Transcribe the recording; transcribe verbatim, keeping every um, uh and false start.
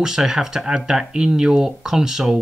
Also have to add that in your console.